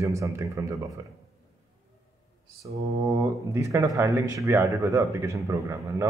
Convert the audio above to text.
Something from the buffer. So these kind of handling should be added by the application programmer. Now